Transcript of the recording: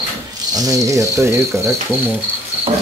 Anaxĩ ya tá ixüca̱x rü cumu.